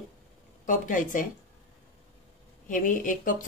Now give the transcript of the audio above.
Cup घ्यायचं आहे. हे मी 1 कप.